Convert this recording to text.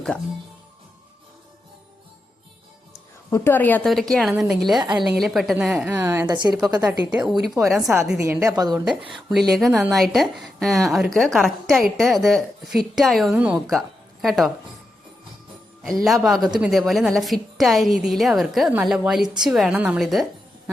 ഒട്ടും അറിയാത്തവരൊക്കെയാണെന്നുണ്ടെങ്കിൽ അല്ലെങ്കിൽ പെട്ടെന്ന് എന്താ ചെരുപ്പൊക്കെ തട്ടിയിട്ട് ഊരി പോരാൻ സാധ്യതയുണ്ട്. അപ്പോൾ അതുകൊണ്ട് ഉള്ളിലേക്ക് നന്നായിട്ട് അവർക്ക് കറക്റ്റായിട്ട് അത് ഫിറ്റായോ എന്ന് നോക്കുക കേട്ടോ. എല്ലാ ഭാഗത്തും ഇതേപോലെ നല്ല ഫിറ്റായ രീതിയിൽ അവർക്ക് നല്ല വലിച്ച് വേണം നമ്മളിത്.